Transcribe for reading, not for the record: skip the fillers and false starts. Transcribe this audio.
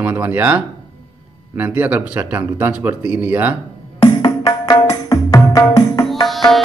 Teman-teman ya. Nanti akan bisa dangdutan seperti ini ya.